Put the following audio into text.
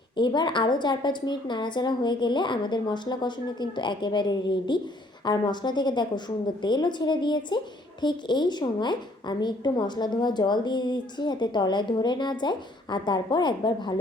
এবার আরও 4-5 মিনিট নাড়াচাড়া হয়ে গেলে আমাদের মশলা কষানো কিন্তু একেবারে রেডি। আর মশলা থেকে দেখো সুন্দর তেলও ছেড়ে দিয়েছে। ঠিক এই সময় আমি একটু মশলা ধোয়া জল দিয়ে দিচ্ছি যাতে তলায় ধরে না যায়। আর তারপর একবার ভালো